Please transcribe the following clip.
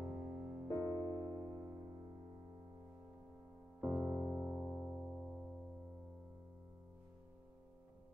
(no speech)